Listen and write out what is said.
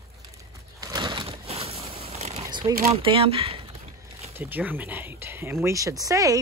Because we want them to germinate. And we should see